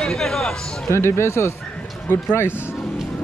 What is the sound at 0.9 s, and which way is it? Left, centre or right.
Speech, left.